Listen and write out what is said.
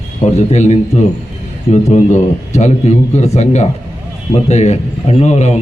ಅವ್ರ ಜೊತೆಯಲ್ಲಿ ನಿಂತು ಇವತ್ತು ಒಂದು ಚಾಲುಕ್ಯ ಯುವಕರ ಸಂಘ ಮತ್ತು ಅಣ್ಣವರ.